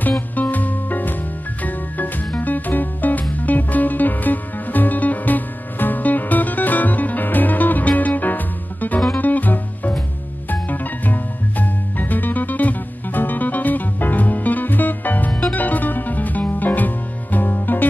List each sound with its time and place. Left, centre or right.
0.4 s music: left